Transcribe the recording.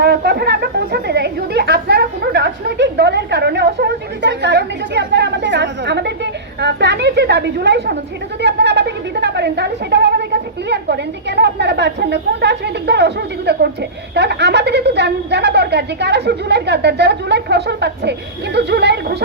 কথাটা আমরা পৌঁছাতে চাই, যদি আপনারা কোনো রাজনৈতিক দলের কারণে, অসহযোগিতার কারণে যদি আপনারা আমাদের যে প্রাণের যে দাবি জুলাই সনদ, সেটা যদি আপনারা আমাদেরকে দিতে না পারেন, তাহলে সেটাও আমাদের কাছে ক্লিয়ার করেন যে কেন আপনারা পারছেন না, কোন রাজনৈতিক দল অসহযোগিতা করছে। কারণ আমাদের তো জানা দরকার যে কারা সে জুলাইয়ের গাদ্দার, যারা জুলাই ফসল পাচ্ছে কিন্তু জুলাইয়ের ঘোষণা।